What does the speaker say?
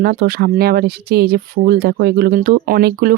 না। তো সামনে আবার এসেছি, এই যে ফুল দেখো, এগুলো কিন্তু অনেকগুলো।